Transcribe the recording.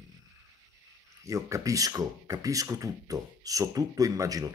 Io capisco, capisco tutto, so tutto, immagino.